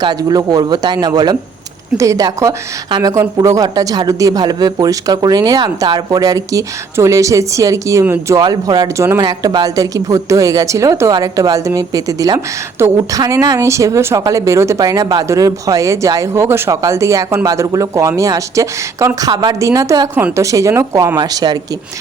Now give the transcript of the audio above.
কাজগুলো করব, তাই না বলো? তো এই দেখো, আমি এখন পুরো ঘরটা ঝাড়ু দিয়ে ভালোভাবে পরিষ্কার করে নিলাম। তারপরে আর কি চলে এসেছি আর কি জল ভরার জন্য, মানে একটা বালতি আর কি ভর্তি হয়ে গেছিলো, তো আরেকটা বালতি আমি পেতে দিলাম। তো উঠানে না আমি সেভাবে সকালে বেরোতে পারি না বাদরের ভয়ে। যাই হোক, সকাল থেকে এখন বাদরগুলো কমই আসছে, কারণ খাবার দিই না তো এখন, তো সেই জন্য কম আসে আর কি।